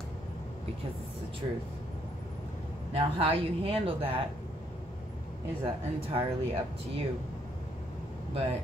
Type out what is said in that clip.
Because it's the truth. Now, how you handle that is entirely up to you. But